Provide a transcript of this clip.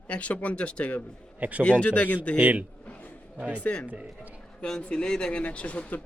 150 টাকা ভাই। 150। জুতা কিন্তু হিল। দেখছেন? পেন্সিল, এই দেখেন 170।